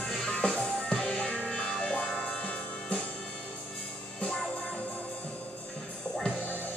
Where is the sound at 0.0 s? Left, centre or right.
Centre.